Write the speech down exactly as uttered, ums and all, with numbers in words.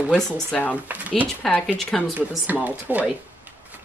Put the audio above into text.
Whistle sound. Each package comes with a small toy.